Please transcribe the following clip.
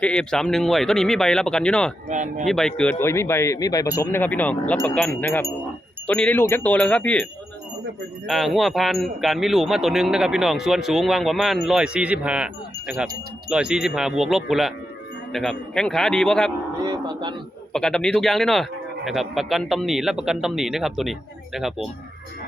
KF31 ไว้ตัวนี้มีใบรับประกันอยู่เนาะ แม่นแม่น มีใบเกิดโอ้ยมีใบผสมนะครับพี่น้องรับประกันนะครับ ตัวนี้ได้ลูกจักตัวแล้วครับพี่ งัวพันการมีลูกมาตัวหนึ่งนะครับพี่น้องส่วนสูงวางประมาณ145นะครับ145บวกลบพุ่นละนะครับแข้งขาดีบ่ครับ มีประกัน ประกันตำหนิทุกอย่างเลยเนาะนะครับประกันตำหนิและประกันตำหนินะครับตัวนี้นะครับผม